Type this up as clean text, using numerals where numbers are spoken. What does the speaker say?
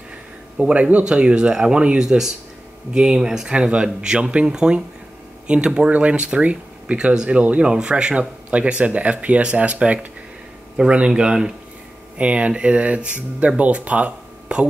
But what I will tell you is that I want to use this game as kind of a jumping point into Borderlands 3, because it'll, you know, freshen up, like I said, the FPS aspect, the run and gun, and they're both